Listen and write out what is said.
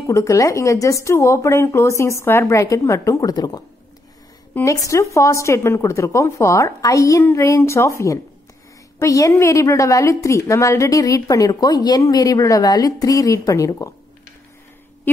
கொடுக்கல. இங்க just open and closing square bracket மட்டும் கொடுத்துருக்கோம். Next for statement கொடுத்துருக்கோம். For I in range of n. இப்போ என் வேரியபிளோட வேல்யூ 3 நம்ம ஆல்ரெடி ரீட் பண்ணிருக்கோம். என் வேரியபிளோட வேல்யூ 3 ரீட் பண்ணிருக்கோம்.